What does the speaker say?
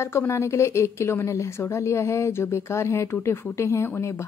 को बनाने के लिए 1 किलो मैंने लहसोड़ा लिया है। जो बेकार हैं, टूटे फूटे हैं, उन्हें बाहर।